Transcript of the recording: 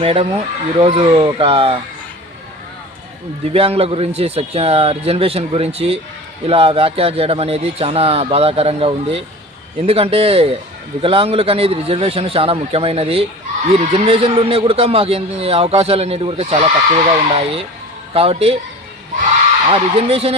Madam ఈరోజు ఒక దివ్యాంగుల గురించి రిజర్వేషన్ గురించి ఇలా వ్యాఖ్య చేయడం అనేది చాలా బాధాకరంగా ఉంది. ఎందుకంటే వికలాంగులకు అనేది రిజర్వేషన్ చాలా ముఖ్యమైనది. ఈ రిజర్వేషన్లు ఉన్నాయి కూడా మాకు అవకాశాలు అనేవి కూడా చాలా తక్కువగా ఉన్నాయి. కాబట్టి ఆ రిజర్వేషన్.